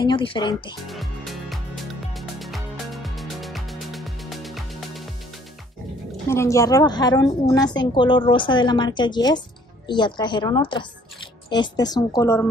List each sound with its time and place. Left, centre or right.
0.0 s a woman's voice: centre
0.8 s music: centre
6.2 s a woman's voice: centre